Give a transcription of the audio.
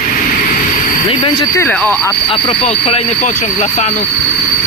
No i będzie tyle. O, a propos, kolejny pociąg dla fanów.